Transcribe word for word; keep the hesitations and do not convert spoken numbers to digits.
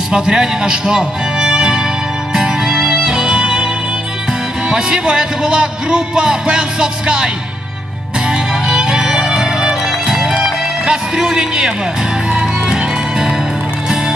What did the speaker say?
Несмотря ни на что. Спасибо, это была группа Pans of Sky. Кастрюли неба.